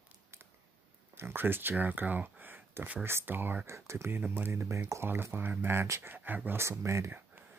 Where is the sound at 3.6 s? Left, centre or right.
Right.